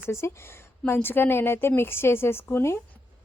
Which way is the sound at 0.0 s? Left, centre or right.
Left.